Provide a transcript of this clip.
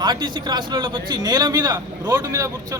RTC cross రోడ్లకు వచ్చి నేల మీద, రోడ్డు మీద కూర్చొని.